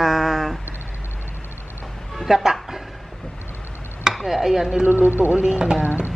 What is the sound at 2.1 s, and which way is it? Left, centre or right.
Speech, centre.